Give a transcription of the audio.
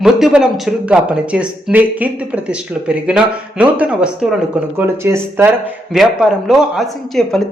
బుద్ధిబలం చురుగ్గా పనిచేస్తుంది. కీర్తి ప్రతిష్టలు పెరిగిన నూతన వస్తువులను కొనుగోలు చేస్తారు. వ్యాపారంలో ఆశించే ఫలితాలు.